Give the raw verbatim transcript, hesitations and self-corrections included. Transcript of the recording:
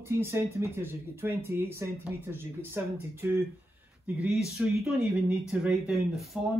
Centimetres, you've got twenty-eight centimetres, you've got seventy-two degrees. So you don't even need to write down the formula.